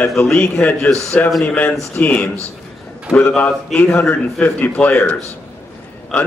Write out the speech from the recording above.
The league had just 70 men's teams with about 850 players.